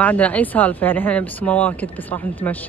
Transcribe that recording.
ما عندنا اي سالفة، يعني إحنا بالسوبر ماركت بس راح نتمشى.